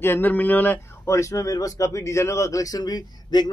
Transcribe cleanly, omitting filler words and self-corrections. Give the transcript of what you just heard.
के अंदर मिलने वाला है। और इसमें मेरे पास काफी डिजाइनों का कलेक्शन भी देखने।